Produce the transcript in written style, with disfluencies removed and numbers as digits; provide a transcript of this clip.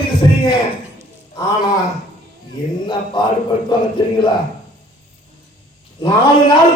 செய்யுங்க. ஆனா என்ன பாடுபடுத்துவாங்க தெரியுங்களா? 4 நாள்.